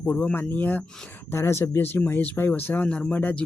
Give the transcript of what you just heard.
પૂર્વ માનનીય ધારાસભ્ય શ્રી મહેશભાઈ વસાવા, નર્મદા.